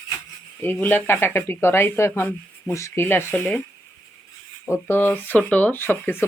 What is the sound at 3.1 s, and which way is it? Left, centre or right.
Speech, left.